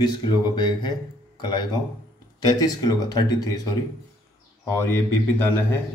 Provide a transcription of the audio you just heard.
20 kilo का bag है Kalaigaon, 33 kilo का, 33 सॉरी। और ये बीपी दाना है।